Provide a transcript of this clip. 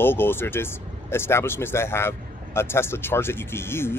Logos. They're just establishments that have a Tesla charge that you can use.